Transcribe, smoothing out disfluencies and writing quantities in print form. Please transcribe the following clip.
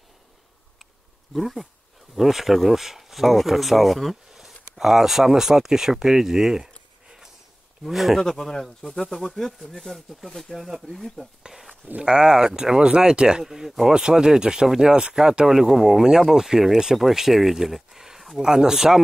Груша? Груша как груша. Сало как сало. Груша, ну. А самый сладкий еще впереди. Ну, мне вот это понравилось. Вот эта вот ветка, мне кажется, все-таки она привита. А, вы знаете, вот смотрите, чтобы не раскатывали губу. У меня был фильм, если бы вы все видели. Вот, а на самом